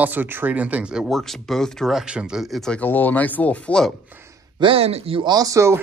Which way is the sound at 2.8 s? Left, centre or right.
Left.